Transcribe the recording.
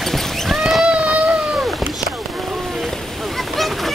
You show her, okay?